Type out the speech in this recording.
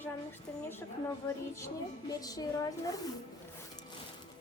Піжамних штанішок новорічні, більший розмір.